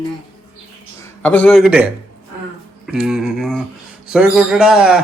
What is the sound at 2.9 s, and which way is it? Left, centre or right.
Speech, centre.